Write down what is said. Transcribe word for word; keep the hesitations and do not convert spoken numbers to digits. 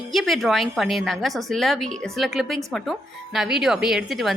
பேர் ட்ராயிங் பண்ணியிருந்தாங்க. ஸோ சில வீ சில கிளிப்பிங்ஸ் மட்டும் நான் வீடியோ அப்படியே எடுத்துகிட்டு வந்து.